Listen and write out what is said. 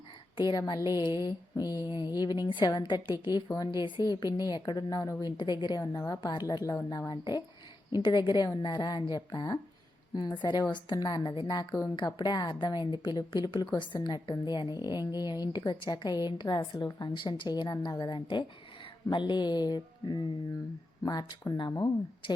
తీరా మళ్ళీ evening 7:30కి phone చేసి, పిన్ని ఎక్కడున్నావు నువ్వు, ఇంటి దగ్గరే ఉన్నావా పార్లర్లో ఉన్నావా అంటే, ఇంటి దగ్గరే ఉన్నారా అని చెప్పా. సరే వస్తున్నా అన్నది. నాకు ఇంకప్పుడే అర్థమైంది పిలుపులకు వస్తున్నట్టుంది అని. ఇంటికి వచ్చాక ఏంట్రా అసలు ఫంక్షన్ చేయనన్నావు కదా అంటే, మళ్ళీ మార్చుకున్నాము.